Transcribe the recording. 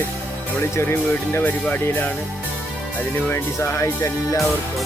നമ്മൾ ചെറിയ വീടിന്റെ പരിപാടിയിലാണ്. അതിനു വേണ്ടി സഹായിച്ച എല്ലാവർക്കും.